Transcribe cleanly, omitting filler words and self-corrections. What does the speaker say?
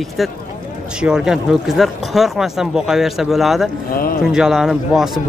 Ikkita tish yorgan ho'kizlar qo'rqmasdan boqaversa bo'ladi. Kunjalarni bosib.